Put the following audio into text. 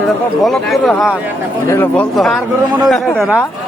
বলদ গরুর হাট। এটা বলতো। কার গরু মনে হচ্ছে এটা না?